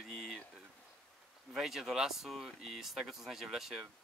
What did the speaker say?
Wejdzie do lasu i z tego, co znajdzie w lesie,